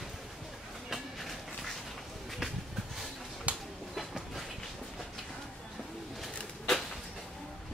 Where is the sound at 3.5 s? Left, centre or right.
Right.